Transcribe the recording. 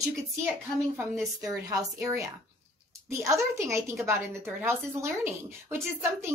You could see it coming from this third house area. The other thing I think about in the third house is learning, which is something